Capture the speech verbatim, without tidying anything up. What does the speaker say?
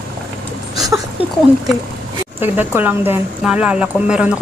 Konti. Dagdag ko lang din. Naalala ko, meron ako.